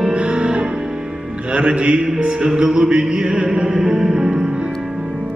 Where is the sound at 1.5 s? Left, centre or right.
Right.